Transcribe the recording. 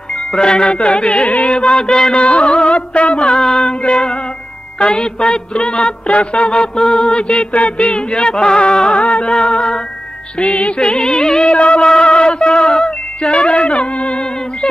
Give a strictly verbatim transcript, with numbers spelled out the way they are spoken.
ಪ್ರಣತದೇವ ಗಣೋತ್ತಮಾಂಗ ಕಲ್ಪದ್ರುಮ ಪ್ರಸವ ಪೂಜಿತ ದಿವ್ಯಪಾದ ಶ್ರೀಶೈಲವಾಸ ಚರಣಂ.